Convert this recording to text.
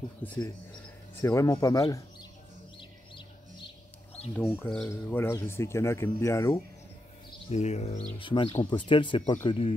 Je trouve que c'est vraiment pas mal. Donc voilà, je sais qu'il y en a qui aiment bien l'eau. Et chemin de Compostelle, c'est pas que du